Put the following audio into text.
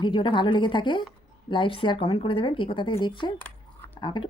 ভিডিওটা ভালো লেগে থাকে like, share, comment করে দেবেন। কে কোথা থেকে দেখছেন আমাকে একটু।